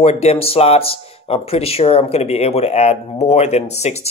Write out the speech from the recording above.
DIMM slots. I'm pretty sure I'm going to be able to add more than 16